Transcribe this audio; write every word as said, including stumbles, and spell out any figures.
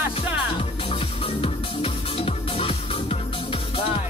Vai.